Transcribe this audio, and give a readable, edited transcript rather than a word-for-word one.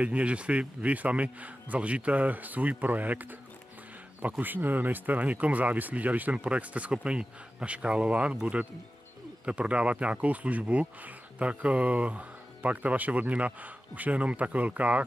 Jedině, že si vy sami založíte svůj projekt, pak už nejste na někom závislí a když ten projekt jste schopný naškálovat, budete prodávat nějakou službu, tak pak ta vaše odměna už je jenom tak velká,